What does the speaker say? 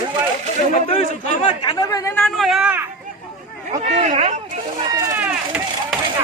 ตื้อสุดเขาว่ากันได้ไหมนั่นหน่อยอ่ะ เอาตื้อนะ